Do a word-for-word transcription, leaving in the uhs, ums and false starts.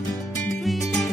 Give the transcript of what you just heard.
(no speech)